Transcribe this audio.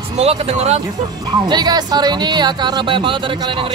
Semoga kedengeran. Jadi guys, hari ini ya karena banyak banget dari kalian yang